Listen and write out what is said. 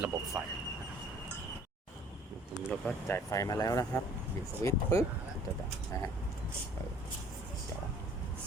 ระบบไฟนะครับ ตรงนี้เราก็จ่ายไฟมาแล้วนะครับบิดสวิตช์ปุ๊บจะดับนะฮะ เปิด เขียว